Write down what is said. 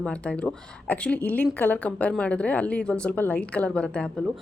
ಮಾರ್ತಾಯಿದ್ರು. Actually ಇಲ್ಲಿನ colour compare ಮಾಡಿದ್ರೆ ಅಲ್ಲಿ ಇದೊಂದು ಸ್ವಲ್ಪ ಲೈಟ್ ಕಲರ್ ಬರುತ್ತೆ ಆ್ಯಪಲು.